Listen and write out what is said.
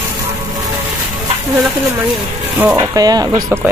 Ang lalaki naman yun. Oo, kaya gusto ko.